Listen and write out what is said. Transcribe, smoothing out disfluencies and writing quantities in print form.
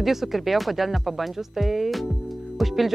Sukirbėjo, kodėl nepabandžius, tai užpildžiau.